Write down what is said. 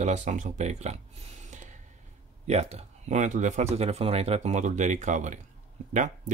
De la Samsung pe ecran. Iată, în momentul de față telefonul a intrat în modul de recovery. Da?